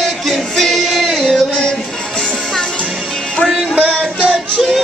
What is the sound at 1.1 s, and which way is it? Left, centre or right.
Music, centre.